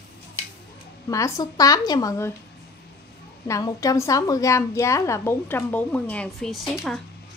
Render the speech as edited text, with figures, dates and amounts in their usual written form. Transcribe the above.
Mã số 8 nha mọi người. Nặng 160g, giá là 440.000 free ship ha.